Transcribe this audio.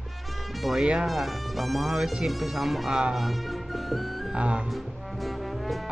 Vamos a ver si empezamos a